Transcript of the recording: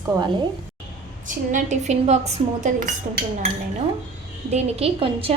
చిన్న tiffin box మూత తీసుకుంటున్నాను నేను. దీనికి కొంచెం.